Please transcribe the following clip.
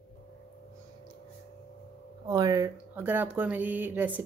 और अगर आपको मेरी रेसिपी।